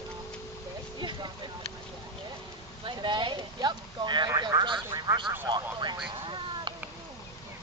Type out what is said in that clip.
This, dropping off my jacket. Today? Yep, going And right there directly. reverse, reverse and walk, please.